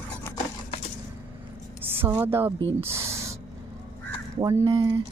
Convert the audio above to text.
சாதா பீன்ஸ் 1.